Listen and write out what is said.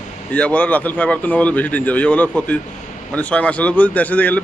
ইয়া বলে রাসেল ফাইবার তো বলে বেশি ডেঞ্জার। ইয়া বলে প্রতি মানে 6 মাসের দেশে গেলে।